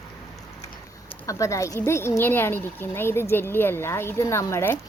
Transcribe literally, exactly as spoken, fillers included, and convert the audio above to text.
അപ്പോൾ ദാ ഇത് ഇങ്ങനെയാണ് ഇരിക്കുന്നത്. ഇത് ജെല്ലിയല്ല, ഇത് നമ്മുടെ.